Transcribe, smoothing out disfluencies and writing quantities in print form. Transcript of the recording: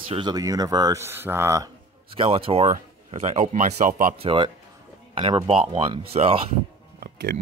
Masters of the Universe, Skeletor, as I open myself up to it. I never bought one, so I'm kidding.